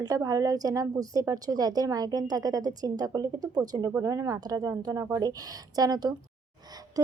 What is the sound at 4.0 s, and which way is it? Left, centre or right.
A woman's voice, right.